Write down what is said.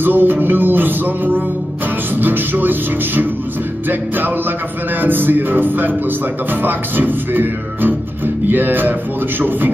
Old news, some rules, the choice you choose. Decked out like a financier, feckless like the fox you fear. Yeah, for the trophy.